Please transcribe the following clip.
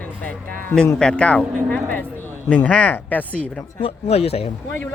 189 189 1584 1584ครับงัวอยู่ใส่ครับ ว่าอยู่